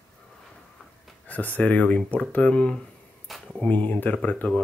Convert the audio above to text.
Se sériovým portem, umí interpretovat.